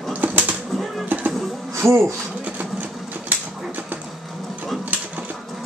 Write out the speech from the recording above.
Фух.